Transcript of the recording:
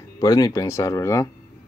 Pero es mi pensar, ¿verdad?